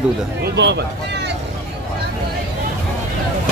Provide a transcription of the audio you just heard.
दूध है।